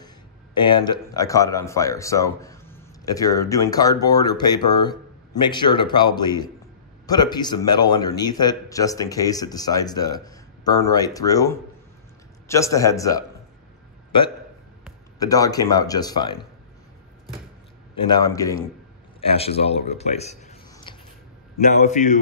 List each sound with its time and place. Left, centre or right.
0.6 s a man's voice: centre
15.1 s a man's voice: centre
18.0 s a man's voice: centre